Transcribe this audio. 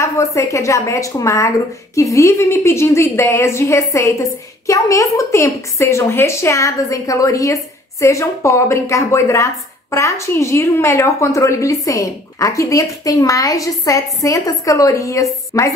Você que é diabético magro, que vive me pedindo ideias de receitas que ao mesmo tempo que sejam recheadas em calorias, sejam pobres em carboidratos para atingir um melhor controle glicêmico. Aqui dentro tem mais de 700 calorias, mas